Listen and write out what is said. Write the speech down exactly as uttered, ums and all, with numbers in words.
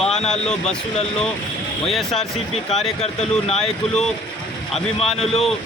వాహనాల్లో, బస్సులలో వైఎస్ఆర్సీపీ కార్యకర్తలు, నాయకులు, అభిమానులు.